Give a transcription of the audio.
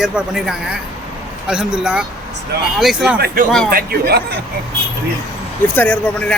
ஏற்பாடு பண்ணியிருக்காங்க. அல்ஹம்துலில்லாஹ். அலைஹிஸ்ஸலாம். இஃப்தார் ஏற்பாடு பண்ணியிருக்காங்க.